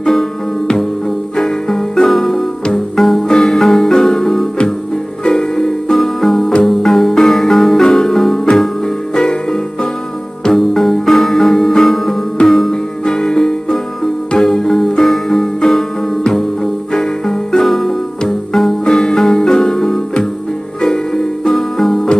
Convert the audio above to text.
(no speech)